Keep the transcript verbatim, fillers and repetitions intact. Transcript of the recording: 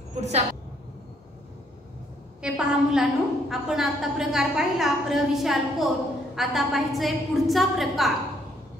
पुढचा. हे पहा मुलांनो, आपण आता प्रकार पाहिला प्रविशाल कोन. आता पाहायचंय पुढचा प्रकार.